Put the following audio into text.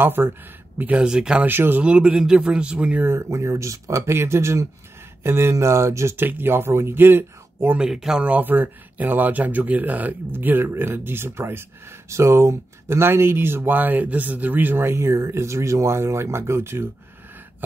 Offer, because it kind of shows a little bit of indifference when you're just paying attention, and then just take the offer when you get it, or make a counter offer, and a lot of times you'll get it in a decent price. So the 980s, why this is the reason right here is the reason why they're like my go-to.